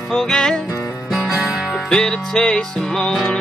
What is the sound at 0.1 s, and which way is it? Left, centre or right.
Music, centre.